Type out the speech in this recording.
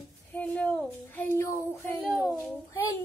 Hello. Hello, hello, hello.